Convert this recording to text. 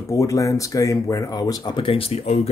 Borderlands game when I was up against the Ogre.